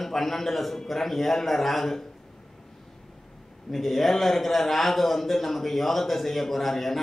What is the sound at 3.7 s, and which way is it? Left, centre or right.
A man's voice, centre.